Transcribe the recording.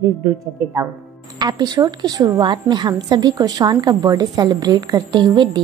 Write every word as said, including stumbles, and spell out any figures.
Please do check it out. Episode की शुरुआत में हम सभी को शॉन का बर्थडे सेलिब्रेट करते हुए।